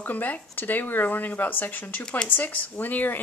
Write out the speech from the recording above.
Welcome back. Today we are learning about section 2.6, linear